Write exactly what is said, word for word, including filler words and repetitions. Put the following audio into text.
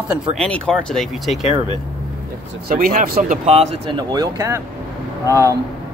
Nothing for any car today if you take care of it. Yeah, so we have some deposits in the oil cap. Um,